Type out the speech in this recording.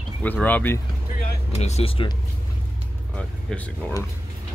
With Robbie and his sister. You just ignore him.